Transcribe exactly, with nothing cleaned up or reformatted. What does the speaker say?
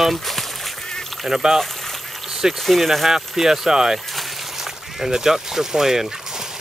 And about sixteen and a half P S I, and the ducks are playing.